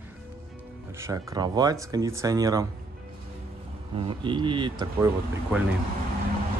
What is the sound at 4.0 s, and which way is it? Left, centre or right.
Speech, centre.